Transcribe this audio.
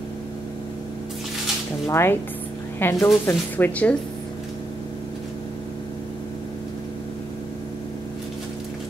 The lights, handles, and switches.